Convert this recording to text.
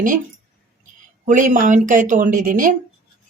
ಹುಳಿ ಮಾವಿನಕಾಯಿ ತೊಗೊಂಡಿದ್ದೀನಿ.